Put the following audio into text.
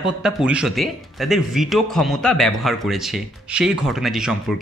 নিরাপত্তা পরিষদে তাদের ভিটো ক্ষমতা ব্যবহার করেছে, সেই ঘটনাটি সম্পর্কে।